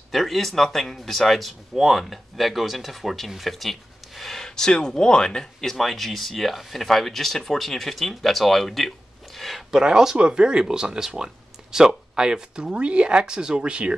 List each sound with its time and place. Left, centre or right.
0.1 s speech: centre; by 13.9 s right